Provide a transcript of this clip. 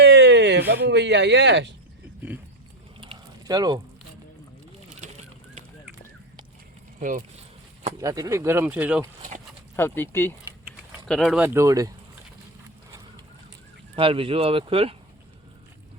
બાબુ ભૈયા, yes, ચલો. જો, આ કેટલી ગરમ છે, જો, હાવ તીખી, કરડવા દોડે. હાલ બીજું હવે ખોલ.